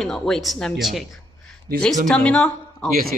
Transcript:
Wait, let me check. This terminal? Okay. Yes.